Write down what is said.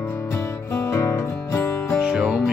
Show me.